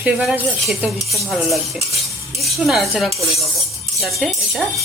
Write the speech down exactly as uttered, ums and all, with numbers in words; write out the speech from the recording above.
Flavour আসবে, খেতেও ভীষণ ভালো লাগবে। একটু নাড়াচাড়া করে নেবো যাতে এটা।